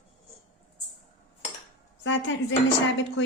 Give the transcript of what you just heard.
Zaten üzerine şerbet koy.